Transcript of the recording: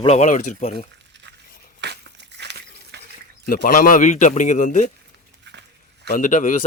எவ்வளோ வாழை வெடிச்சிருக்கு பாருங்க. இந்த பனாமா வில்ட் அப்படிங்கிறது வந்துட்டால் விவசாய.